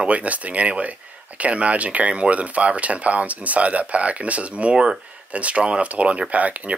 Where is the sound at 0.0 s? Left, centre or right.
Right.